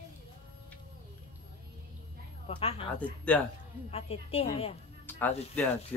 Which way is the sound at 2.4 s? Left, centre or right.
Left.